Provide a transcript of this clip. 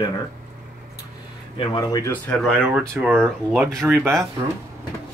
Dinner. And why don't we just head right over to our luxury bathroom.